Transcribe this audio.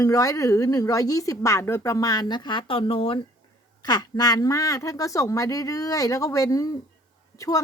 100 หรือ 120 บาทโดยประมาณนะคะ ตอนโน้น ค่ะ นานมากท่านก็ส่งมาเรื่อยๆ แล้วก็เว้น ช่วง